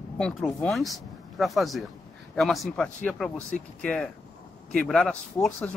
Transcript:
com trovões para fazer. É uma simpatia para você que quer quebrar as forças de